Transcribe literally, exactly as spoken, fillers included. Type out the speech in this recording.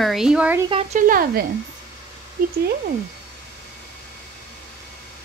Murray, you already got your lovin's. You did.